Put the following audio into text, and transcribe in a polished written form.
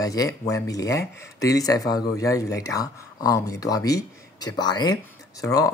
ရဲ့1 million daily cipher ကိုရယူလိုက်တာအောင်မြင်သွားပြီဖြစ်ပါတယ်။ဆိုတော့